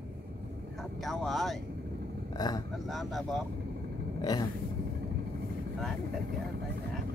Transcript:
Hết câu rồi. À. Lên lên là bột. À. Nãy mình đứng kia đây nè.